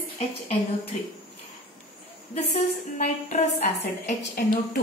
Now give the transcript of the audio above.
HNO3. This is nitrous acid, HNO2.